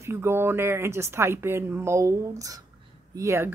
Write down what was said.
If you go on there and just type in molds, yeah,